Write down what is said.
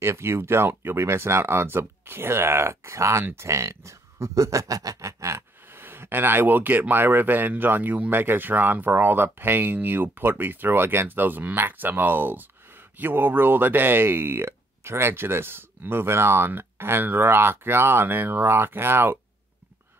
If you don't, you'll be missing out on some killer content. And I will get my revenge on you, Megatron, for all the pain you put me through against those Maximals. You will rule the day. Tarantulas, moving on, and rock on and rock out.